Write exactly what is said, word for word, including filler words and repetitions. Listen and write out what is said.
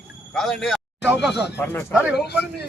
కాదండి. అవకాశం సరే, ఇవ్వమని.